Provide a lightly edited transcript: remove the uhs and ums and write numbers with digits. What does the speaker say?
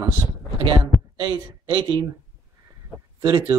Again, 8, 18, 32.